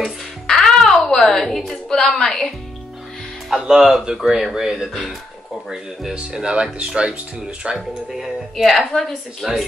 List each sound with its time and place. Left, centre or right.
0.5 s music: centre
1.0 s a woman's voice: centre
1.9 s a woman's voice: centre
3.4 s speech: centre
6.1 s speech: right
8.5 s a woman's voice: centre